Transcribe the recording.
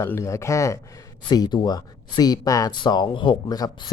เหลือแค่ 4 ตัว 4826 นะครับ